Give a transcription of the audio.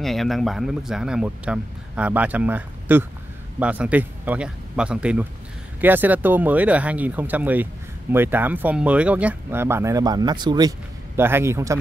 Này em đang bán với mức giá là 340, bao sang tên các bác nhé, bao sang tên luôn. Kia Cerato mới đời 2018 form mới các bác nhé. Bản này là bản Luxury đời 2018.